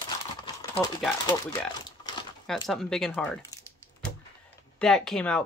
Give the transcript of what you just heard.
What we got? What we got? Got something big and hard. That came out